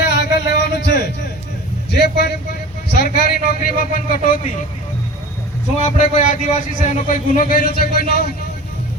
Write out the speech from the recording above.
આગળ લેવાનું છે. જે પણ સરકારી નોકરીમાં પણ કટોતી. શું આપણે કોઈ આદિવાસી છે એનો કોઈ ગુનો કર્યો છે કોઈનો?